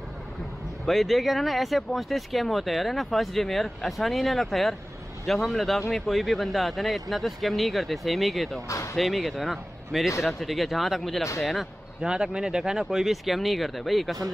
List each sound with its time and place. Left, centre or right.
0.8 s speech: centre
8.6 s speech: left
8.9 s speech: centre
12.0 s speech: centre